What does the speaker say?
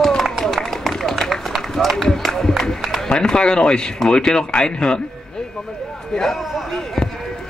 Meine Frage an euch, wollt ihr noch einen hören?